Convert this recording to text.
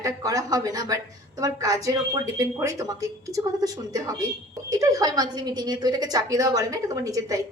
করা হবে না, বাট তোমার কাজের ওপর ডিপেন্ড করেই তোমাকে কিছু কথা তো শুনতে হবে। এটাই হয় মান্থলি মিটিংয়ে। তো এটাকে চাপিয়ে দেওয়া বলে না, এটা তোমার নিজের দায়িত্ব।